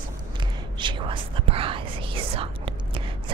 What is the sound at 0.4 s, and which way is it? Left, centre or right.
Whispering, centre.